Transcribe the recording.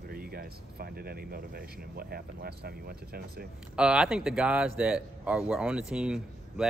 Are you guys finding any motivation in what happened last time you went to Tennessee? I think the guys that were on the team last